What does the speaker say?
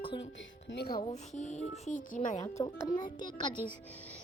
금이 가고 쉬지만 약점 끝날 때까지.